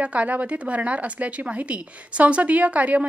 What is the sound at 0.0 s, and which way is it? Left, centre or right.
Speech, right.